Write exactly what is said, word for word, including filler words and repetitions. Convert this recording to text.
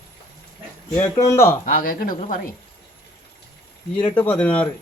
കേൾക്കണുണ്ടോ? ആ, കേൾക്കുന്നുണ്ട്, നിങ്ങൾ പറയും. ഈരട്ട് പതിനാറ്.